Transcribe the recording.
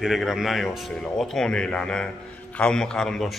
Telegramdan yozsanglar, ota onanglarni, qavmi qarindosh.